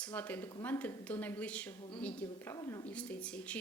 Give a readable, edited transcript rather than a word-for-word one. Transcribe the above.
Посилати документи до найближчого відділу, правильно, юстиції? Чи